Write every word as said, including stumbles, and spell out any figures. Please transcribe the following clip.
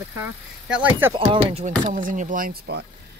The car. That lights up orange when someone's in your blind spot.